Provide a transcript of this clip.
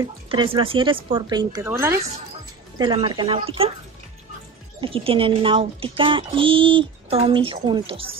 Tres brasieres por $20 de la marca Náutica. Aquí tienen Náutica y Tommy juntos.